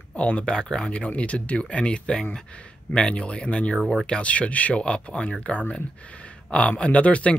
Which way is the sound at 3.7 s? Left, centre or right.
Centre.